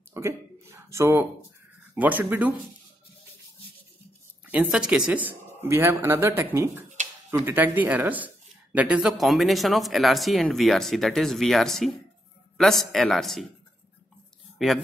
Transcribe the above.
Okay, so what should we do? In such cases, we have another technique to detect the errors, that is the combination of LRC and VRC, that is VRC plus LRC. We have